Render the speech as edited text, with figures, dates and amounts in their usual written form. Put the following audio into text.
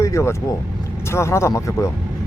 토요일이어가지고 차가 하나도 안 막혔고요.